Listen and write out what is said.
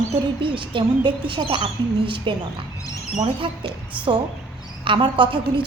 অন্তরের বিষ, এমন ব্যক্তির সাথে আপনি মিশবেনও না, মনে থাকবে? সো আমার কথাগুলি।